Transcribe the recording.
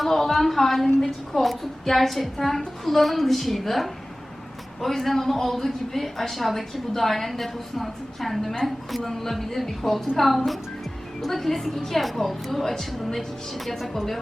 Olan halindeki koltuk gerçekten kullanım dışıydı. O yüzden onu olduğu gibi aşağıdaki bu dairenin deposuna atıp kendime kullanılabilir bir koltuk aldım. Bu da klasik IKEA koltuğu. Açıldığında iki kişilik yatak oluyor.